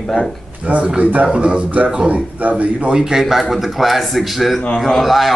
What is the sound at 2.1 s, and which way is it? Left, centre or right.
Speech, right.